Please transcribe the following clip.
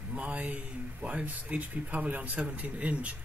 My wife's HP Pavilion 17-inch.